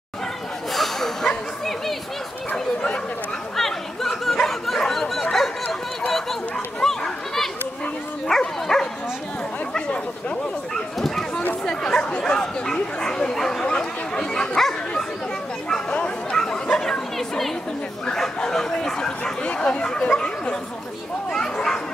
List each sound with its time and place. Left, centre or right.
0.7 s a sound: centre
3.5 s a sound: centre
8.3 s dog: centre
9.8 s chatter: left
10.7 s dog: centre
11.6 s bow-wow: centre
15.9 s chatter: left
18.2 s bow-wow: centre
19.5 s chatter: left
19.8 s speech: centre
21.3 s children playing: centre